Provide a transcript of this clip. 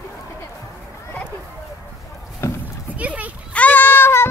Excuse me. Hello.